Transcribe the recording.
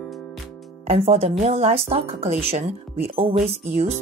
And for the male livestock calculation, we always use